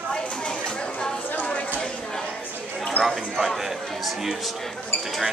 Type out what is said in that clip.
The dropping pipette is used to